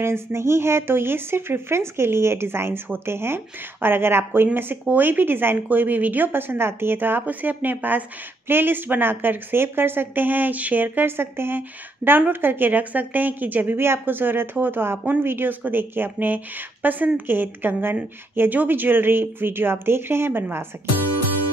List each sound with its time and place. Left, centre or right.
0.0 s a woman's voice: right